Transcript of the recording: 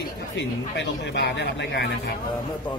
ทักษิณไปโรงพยาบาลได้รับรายงานนะครับ เมื่อตอน